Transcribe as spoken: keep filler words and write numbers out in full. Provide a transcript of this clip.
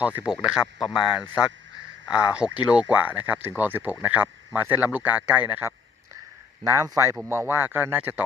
ลอง สิบหก นะครับ ประมาณสัก อ่าหกกิโลกว่านะครับ ถึงคลอง สิบหก นะครับ มาเส้นลำลูกกาใกล้นะครับ น้ำไฟผมมองว่าก็น่าจะต่อ